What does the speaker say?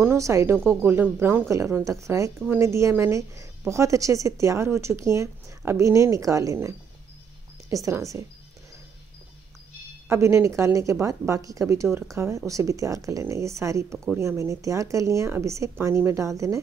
दोनों साइडों को golden brown colour होने तक फ्राई होने दिया है मैंने। बहुत अच्छे से तैयार हो चुकी हैं। अब इन्हें निकाल लेना है इस तरह से। अब इन्हें निकालने के बाद बाकी का भी जो रखा हुआ है उसे भी तैयार कर लेना है। ये सारी पकौड़ियाँ मैंने तैयार कर ली हैं। अब इसे पानी में डाल देना है।